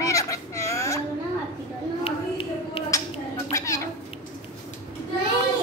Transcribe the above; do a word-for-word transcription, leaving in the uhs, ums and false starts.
ना आपकी। नहीं।